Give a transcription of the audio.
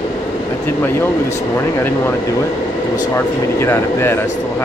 I did my yoga this morning. I didn't want to do it. It was hard for me to get out of bed. I still